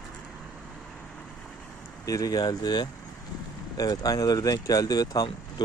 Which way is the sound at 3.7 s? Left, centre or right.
Left.